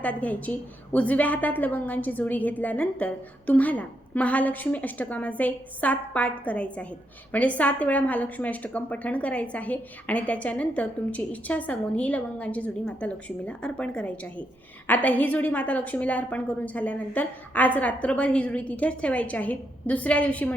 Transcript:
हातात घ्यायची. उजव्या हातात लवंगांची जुडी घेतल्यानंतर तुम्हाला महालक्ष्मी अष्टकमाचे 7 पाठ करायचे आहेत. म्हणजे 7 वेळा महालक्ष्मी अष्टकम पठण करायचं आहे आणि त्याच्यानंतर तुमची इच्छा सांगून ही लवंगांची जुडी माता लक्ष्मीला अर्पण करायची आहे. आता ही जुडी माता लक्ष्मीला अर्पण करून झाल्यानंतर आज रात्रभर ही जुडी तिथेच ठेवायची आहे. दुसऱ्या दिवशी.